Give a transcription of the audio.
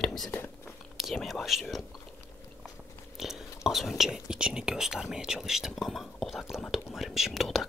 De yemeye başlıyorum. Az önce içini göstermeye çalıştım ama odaklamadı. Umarım şimdi.